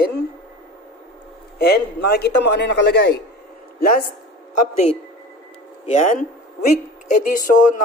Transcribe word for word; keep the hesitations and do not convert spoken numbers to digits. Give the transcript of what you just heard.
And makikita mo ano yung nakalagay. Last update. Yan. Week edition.